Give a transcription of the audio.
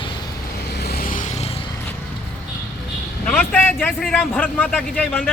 నమస్తే, జై శ్రీరామ్, భరత్ మాతాకి జై, వందే.